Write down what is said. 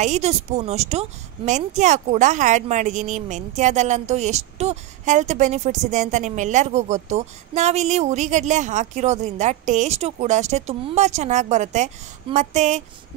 5 ಸ್ಪೂನಷ್ಟು ಮೆಂತ್ಯ ಕೂಡ ಆ್ಯಡ್ ಮಾಡಿದ್ದೀನಿ. ಮೆಂತ್ಯದಲ್ಲಂತೂ ಎಷ್ಟು ಹೆಲ್ತ್ ಬೆನಿಫಿಟ್ಸ್ ಇದೆ ಅಂತ ನಿಮ್ಮೆಲ್ಲರಿಗೂ ಗೊತ್ತು. ನಾವಿಲ್ಲಿ ಹುರಿಗಡಲೆ ಹಾಕಿರೋದ್ರಿಂದ ಟೇಸ್ಟು ಕೂಡ ಅಷ್ಟೇ ತುಂಬ ಚೆನ್ನಾಗಿ ಬರುತ್ತೆ. ಮತ್ತು.